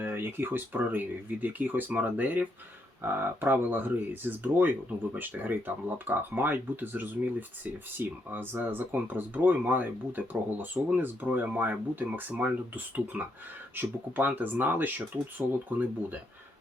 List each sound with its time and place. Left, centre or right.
0.0 s speech: right